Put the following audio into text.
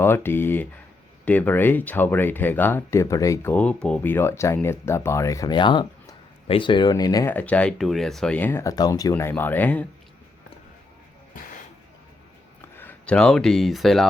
တော့ဒီ1 break 6 break ထဲက1 break ကိုပို့ပြီးတော့ကြိုက်နှစ်သက်ပါတယ်ခင်ဗျာ။မိတ်ဆွေတို့အနေနဲ့အကြိုက်တူတယ်ဆိုရင်အသုံးပြုနိုင်ပါတယ်။ကျွန်တော်တို့ဒီဆယ်လာ